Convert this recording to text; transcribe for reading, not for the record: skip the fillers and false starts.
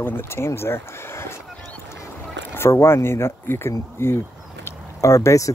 When the team's there. For one, you know, you are basically.